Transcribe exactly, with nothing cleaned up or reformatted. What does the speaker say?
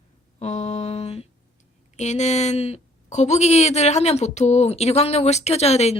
어, 얘는 거북이들 하면 보통 일광욕을 시켜줘야 되는.